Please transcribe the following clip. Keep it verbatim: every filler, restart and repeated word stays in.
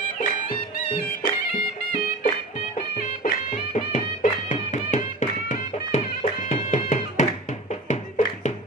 (no speech)